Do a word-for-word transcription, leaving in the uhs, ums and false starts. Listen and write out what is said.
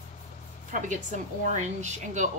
Probably get some orange and go